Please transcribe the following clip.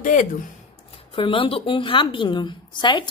Dedo, formando um rabinho, certo?